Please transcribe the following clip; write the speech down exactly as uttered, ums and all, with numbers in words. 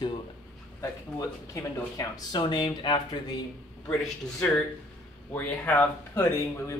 That came into account. So named after the British dessert, where you have pudding, but we